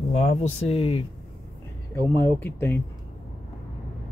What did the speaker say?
Lá você é o maior que tem.